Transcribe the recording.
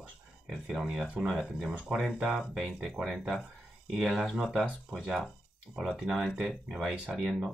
Es decir, la unidad 1 ya tendríamos 40, 20, 40 y en las notas pues ya paulatinamente me va a ir saliendo.